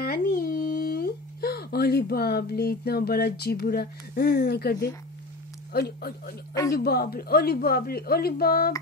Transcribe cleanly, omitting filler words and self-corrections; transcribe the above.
रानी, अरे बाप रे, इतना बड़ा जीबुरा कर दे। अरे अरे अरे अरे बाप रे, अरे बाप रे, अरे बाप।